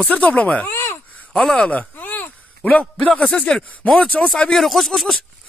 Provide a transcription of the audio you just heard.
Mısır toplamaya. Allah Allah. Ula bir dakika ses geliyor. Muhammed çavun sahibi geliyor. Koş koş koş.